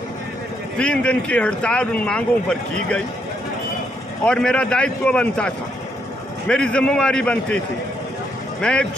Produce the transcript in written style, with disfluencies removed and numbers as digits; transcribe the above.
3 दिन की हड़ताल उन मांगों पर की गई और मेरा दायित्व बनता था, मेरी जिम्मेवारी बनती थी। मैं एक